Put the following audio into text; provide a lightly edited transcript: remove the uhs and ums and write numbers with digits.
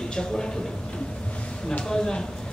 Ci ha curato tutti. Una cosa.